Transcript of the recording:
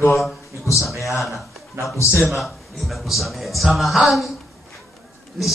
Ndoa ni kusameheana na kusema nimekusamehe, samahani. Ni.